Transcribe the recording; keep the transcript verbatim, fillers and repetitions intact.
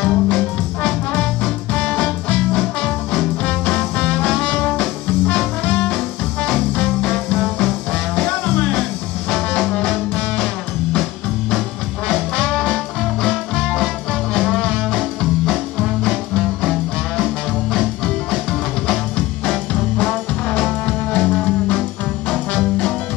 Piano Man.